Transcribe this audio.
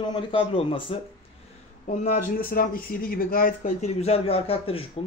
Chromoly kadro olması. Onun haricinde SRAM X7 gibi gayet kaliteli güzel bir arka aktarıcı.